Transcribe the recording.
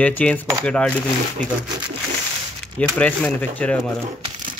ये chain sprocket RD 350 का, ये फ्रेश मैन्युफैक्चर है हमारा।